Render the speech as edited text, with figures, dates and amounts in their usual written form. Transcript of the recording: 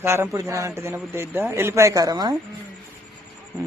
కారం పొడి తినాలంటే తినబుద్ధి అయిద్దా? ఎల్లిపాయ కారమా?